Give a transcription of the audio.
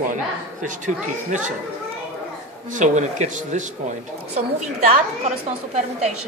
One, there's two teeth missing. So when it gets to this point, So moving that corresponds to permutation.